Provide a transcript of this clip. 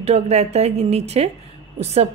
Dog रहता है नीचे, उस सब।